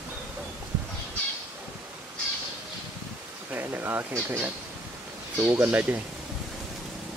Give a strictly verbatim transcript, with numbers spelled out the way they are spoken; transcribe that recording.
OK អ្នកនរគ្នាឃើញអត់ស្រួលកណិចទេ។